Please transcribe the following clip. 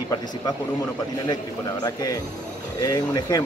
Y participás por un monopatín eléctrico, la verdad que es un ejemplo.